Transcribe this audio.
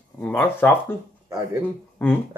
Meget saftig. Ja, det er den.